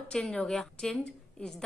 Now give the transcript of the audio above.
Change हो गया। Change is the.